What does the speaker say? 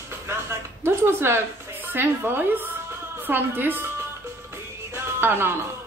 That was like same voice from this. Oh no.